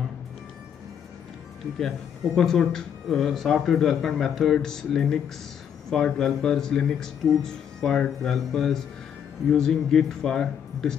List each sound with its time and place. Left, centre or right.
1.8 s speech: centre